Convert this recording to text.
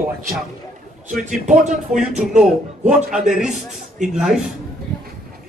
Wachangu. So it's important for you to know what are the risks in life.